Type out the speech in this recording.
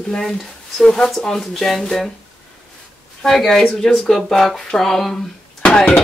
Blend. So we have to on the gen then. Hi guys, we just got back from, hi.